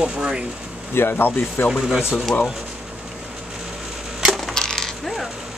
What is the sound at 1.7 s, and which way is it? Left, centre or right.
Speech, centre.